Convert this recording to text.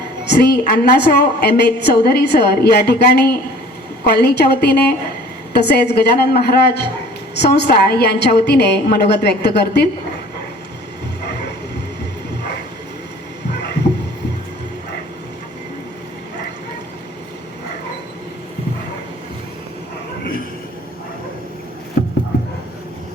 Shri Annaso M. H. Chaudhari sir या ठिकाणी कॉलनीच्या वतीने तसेच गजानन महाराज संस्था यांच्या वतीने मनोगत व्यक्त करतील.